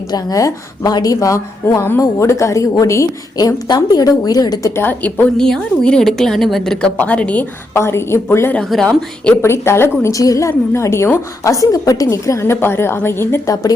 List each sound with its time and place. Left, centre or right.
0.1 s a woman's voice: left
4.6 s a woman's voice: left
5.4 s a woman's voice: centre
7.0 s a woman's voice: centre
7.7 s a woman's voice: left
8.7 s a woman's voice: centre
9.3 s a woman's voice: left
10.1 s a woman's voice: left
13.5 s a woman's voice: left